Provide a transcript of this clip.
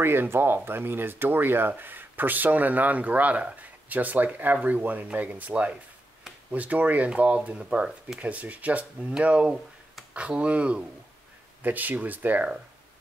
Involved? I mean, is Doria persona non grata, just like everyone in Meghan's life? Was Doria involved in the birth? Because there's just no clue that she was there.